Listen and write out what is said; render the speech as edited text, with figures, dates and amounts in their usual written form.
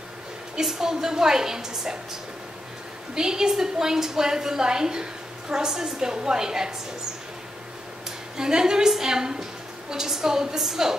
is called the y-intercept. B is the point where the line crosses the y-axis. And then there is M, which is called the slope.